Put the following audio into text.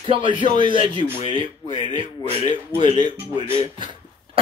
Come and show me that you with it, with it, with it, with it, with it.